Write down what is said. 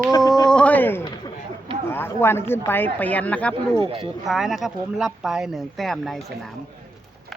ย ป๋าอ้วนขึ้นไปเปลี่ยนนะครับ ลูกสุดท้ายนะครับผมรับไปหนึ่งแต้มในสนาม